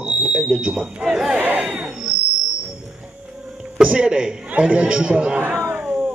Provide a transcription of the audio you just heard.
Ɛnyɛ adwuma. Ɛsɛ yɛ dɛ. Ɛnyɛ adwuma.